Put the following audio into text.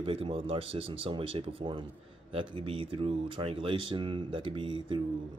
Victim of a narcissist in some way, shape, or form. That could be through triangulation, that could be through